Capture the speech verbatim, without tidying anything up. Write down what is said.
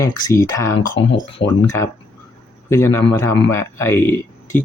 กสี่ทางของหกหนครับ เพื่อจะนำมาทำไอ้ที่